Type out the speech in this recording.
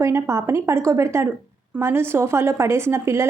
పోయిన పాపని పడుకోబెడతాడు. మనోజ్ సోఫాలో పడేసిన పిల్లల.